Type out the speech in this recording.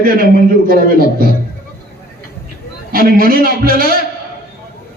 कायद्यानं मंजूर करावे लागतात आणि म्हणून आपल्याला.